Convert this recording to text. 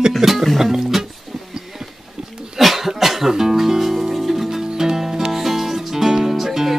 (no speech)